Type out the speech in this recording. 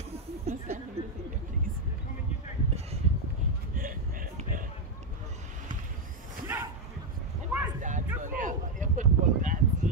Don't stand in this area, please. Dance, your football dance.